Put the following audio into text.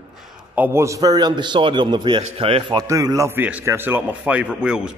I was very undecided on the VSKF. I do love the SKFs, they're like my favourite wheels.